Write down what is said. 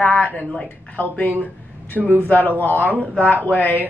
That and like helping to move that along. That way.